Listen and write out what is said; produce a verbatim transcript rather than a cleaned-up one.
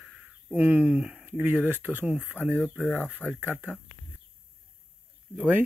Un grillo de estos, un Phaneroptera falcata. ¿Lo veis?